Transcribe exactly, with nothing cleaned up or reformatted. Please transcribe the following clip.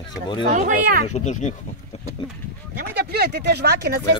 Se bori onda, ne šutneš njih. Nemoj da pljujete te žvake na sve.